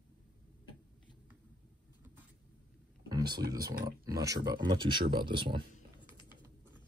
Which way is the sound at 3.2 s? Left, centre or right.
Right.